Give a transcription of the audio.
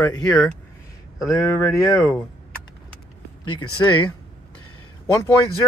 Right here, hello radio. You can see 1.0.